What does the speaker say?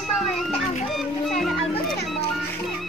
Bawang teh ageng, sada ageng nya bawang teh.